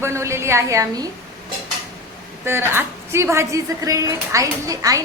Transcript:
बनवलेली आहे आम्ही. तर आजची भाजीचं क्रेडिट आई.